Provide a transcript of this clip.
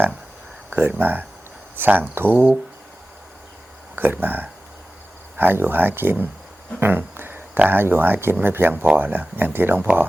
เกิดมา สร้างทุกข์ เกิดมา หาอยู่หากิน ถ้าหาอยู่หากินไม่เพียงพอแล้วอย่างที่หลวงพ่อ